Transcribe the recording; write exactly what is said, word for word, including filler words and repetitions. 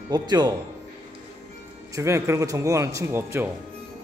없죠? 주변에 그런 거 전공하는 친구 없죠?